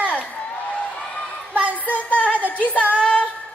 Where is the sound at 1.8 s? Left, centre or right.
Left.